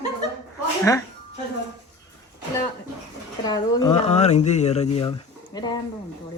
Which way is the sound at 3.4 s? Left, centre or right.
Centre.